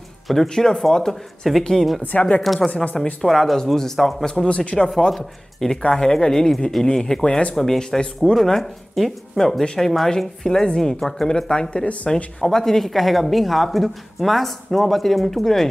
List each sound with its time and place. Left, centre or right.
0.3 s speech: centre
2.1 s speech: left
3.2 s a woman's voice: centre
4.5 s speech: left
4.8 s speech: centre
7.5 s speech: centre; by 12.1 s left
12.4 s a woman's voice: centre